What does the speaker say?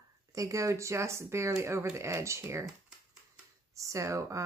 They go just barely over the edge here. So